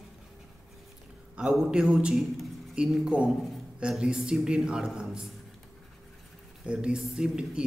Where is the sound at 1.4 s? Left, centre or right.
Centre.